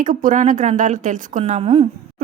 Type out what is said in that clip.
అనేక పురాణ గ్రంథాలు తెలుసుకున్నాము.